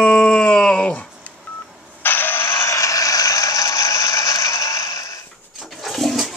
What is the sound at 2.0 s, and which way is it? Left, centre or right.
Mechanisms, left.